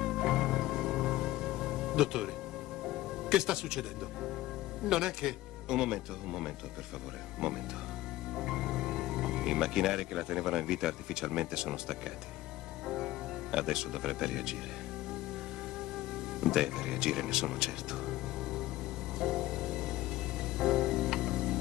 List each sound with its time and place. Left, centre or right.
0.0 s music: centre
4.8 s speech: centre
16.3 s speech: centre
19.1 s music: centre